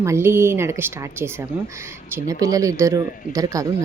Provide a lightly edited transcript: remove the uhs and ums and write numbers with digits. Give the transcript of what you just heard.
మళ్ళీ నడక స్టార్ట్ చేసాము. చిన్నపిల్లలు ఇద్దరు, ఇద్దరు కాదు.